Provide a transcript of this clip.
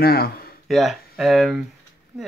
Now. Yeah.